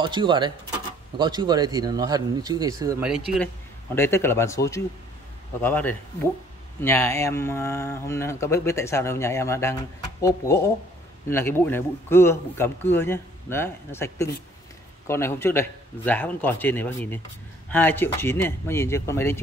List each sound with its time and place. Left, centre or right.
0.0 s speech: centre
3.9 s speech: centre